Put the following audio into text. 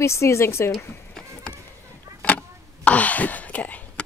Be sneezing soon. Okay.